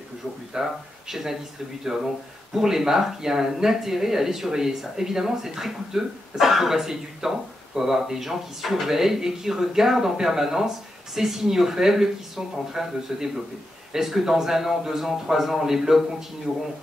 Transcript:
Quelques jours plus tard chez un distributeur. Donc, pour les marques, il y a un intérêt à aller surveiller ça. Évidemment, c'est très coûteux parce qu'il faut passer du temps, il faut avoir des gens qui surveillent et qui regardent en permanence ces signaux faibles qui sont en train de se développer. Est-ce que dans un an, 2 ans, 3 ans, les blogs continueront?